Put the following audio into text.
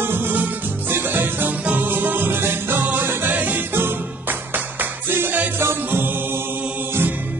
צבעי טמבור לנוי והידור, צבעי טמבור.